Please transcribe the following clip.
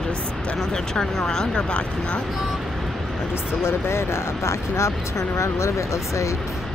Just, I don't know if they're turning around or backing up. Or just a little bit, backing up, turn around a little bit. Looks like.